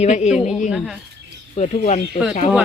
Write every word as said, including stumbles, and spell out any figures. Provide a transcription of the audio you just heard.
มีไว้เองนี่ยิ่ง นะคะ เปิดทุกวันเปิดเช้า เปิดทุกวัน